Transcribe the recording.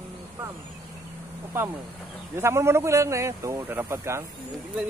Pam. Oh, pam. Ya sama mono kuwi lene. Tuh udah dapat kan.